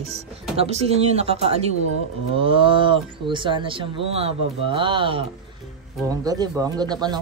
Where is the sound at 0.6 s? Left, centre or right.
Centre.